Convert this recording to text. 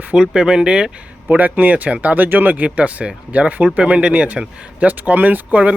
ফুল পেমেন্টে প্রোডাক্ট নিয়েছেন তাদের জন্য গিফট আছে। যারা ফুল পেমেন্টে নিয়েছেন জাস্ট কমেন্টস করবেন।